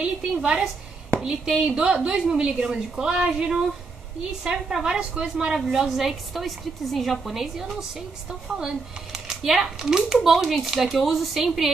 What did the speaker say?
Ele tem 2.000 miligramas de colágeno e serve para várias coisas maravilhosas aí que estão escritas em japonês e eu não sei o que estão falando. E era muito bom, gente, isso daqui. Eu uso sempre.